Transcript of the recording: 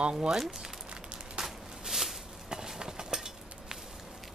Long ones.